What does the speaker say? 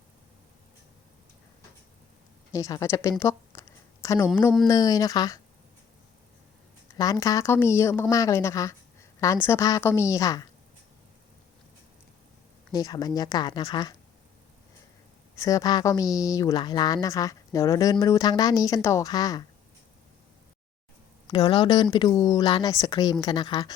นี่ค่ะก็จะเป็นพวก ขนมนมเนยนะคะ ร้านค้าก็มีเยอะมากๆเลยนะคะ ร้านเสื้อผ้าก็มีค่ะ นี่ค่ะบรรยากาศนะคะ เสื้อผ้าก็มีอยู่หลายร้านนะคะ เดี๋ยวเราเดินมาดูทางด้านนี้กันต่อค่ะ เดี๋ยวเราเดินไปดูร้านไอศครีมกันนะคะ